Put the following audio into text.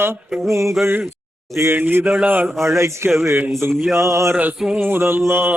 உங்கள் தேனிதழால் அழைக்க வேண்டும் யா ரசூலல்லாஹ்.